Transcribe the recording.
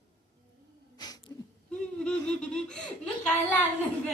నువ్వు కళ్ళ.